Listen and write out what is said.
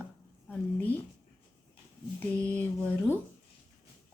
ಅಲ್ಲಿ ದೇವರು.